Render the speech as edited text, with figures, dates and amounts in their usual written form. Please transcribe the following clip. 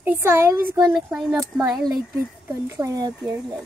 I thought I was going to climb up my leg, but it's going to climb up your leg.